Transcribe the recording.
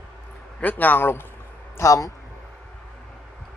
Rất ngon luôn, thơm.